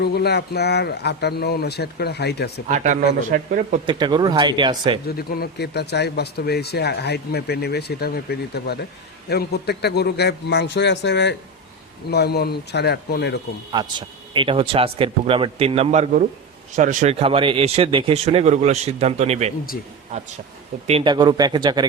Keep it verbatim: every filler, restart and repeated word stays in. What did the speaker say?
গরুগুলো আপনার আটান্ন উনষাট করে হাইট আছে। আটান্ন উনষাট করে প্রত্যেকটা গরুর হাইটে আছে। যদি কোনো ক্রেতা চায় বাস্তবে এসে হাইট মেপে নেবে, সেটা মেপে নিতে পারে। এবং প্রত্যেকটা গরু গায়ে মাংসই আছে নয় মন সাড়ে আট মন এরকম। আচ্ছা, এটা হচ্ছে আজকের প্রোগ্রামের তিন নাম্বার গরু। সরাসরি খামারে এসে দেখে শুনে গরুগুলোর সিদ্ধান্ত নিবে। জি। আচ্ছা, তো তিনটা গরু প্যাকেজ আকারে।